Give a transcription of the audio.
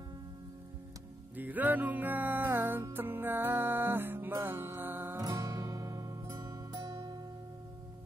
Di renungan tengah malam.